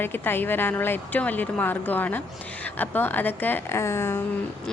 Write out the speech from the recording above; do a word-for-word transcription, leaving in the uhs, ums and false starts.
തൈ വരാനുള്ള ഏറ്റവും വലിയൊരു മാർഗ്ഗമാണ്. അപ്പോൾ അതൊക്കെ.